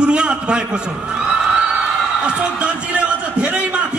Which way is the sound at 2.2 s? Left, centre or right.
Right.